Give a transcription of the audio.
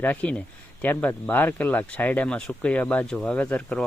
રાખીને ત્યારબાદ 12 કલાક છાંયડામાં સૂકવ્યા બાદ જો વાવેતર કરવા.